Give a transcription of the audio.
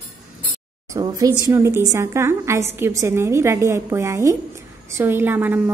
So fridge నుండి తీసాక ice cubes అనేవి రెడీ అయిపోయాయి. సో ఇలా మనం